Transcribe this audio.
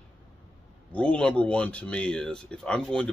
Rule number one to me is, if I'm going to